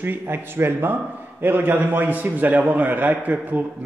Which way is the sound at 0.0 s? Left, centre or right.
Right.